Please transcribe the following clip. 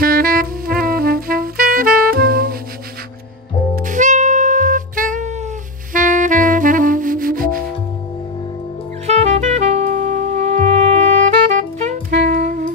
(no speech)